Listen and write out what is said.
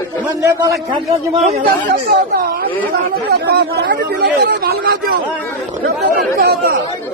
म्हणजे मला खाटकाची माळ तुमचा शब्द होता, आम्ही भालगाव पाणी दिलं तर भालगाव देऊ. शब्द तुमचा होता.